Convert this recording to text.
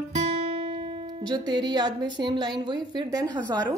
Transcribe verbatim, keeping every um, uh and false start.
जो तेरी याद में सेम लाइन वही, फिर then हजारों।